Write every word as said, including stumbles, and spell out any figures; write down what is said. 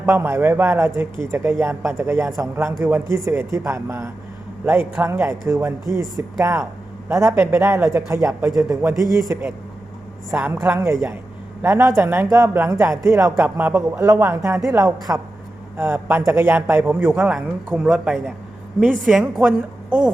เป้าหมายไว้ว่าเราจะขี่จักรยานปั่นจักรยานสองครั้งคือวันที่ สิบเอ็ด ที่ผ่านมา และอีกครั้งใหญ่คือวันที่ สิบเก้า และถ้าเป็นไปได้เราจะขยับไปจนถึงวันที่ ยี่สิบเอ็ด สาม ครั้งใหญ่ ๆ และนอกจากนั้นก็หลังจากที่เรากลับมาปรากฏว่าระหว่างทางที่เราขับเอ่อปั่นจักรยานไปผมอยู่ข้างหลังคุมรถไปเนี่ยมีเสียงคนโอ้